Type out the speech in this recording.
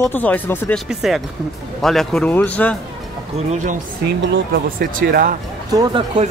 Outros olhos, senão você deixa cego. Olha a coruja. A coruja é um símbolo pra você tirar toda coisa.